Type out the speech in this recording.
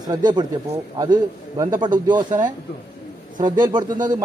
ശ്രദ്ധയിൽപ്പെടുത്തിയപ്പോൾ അത് ബന്ധപ്പെട്ട ഉദ്യോഗസ്ഥനെ ശ്രദ്ധയിൽപ്പെടുത്തുന്നത്.